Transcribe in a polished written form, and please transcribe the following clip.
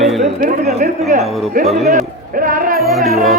காணவிருப்பது வாடிவாசல்.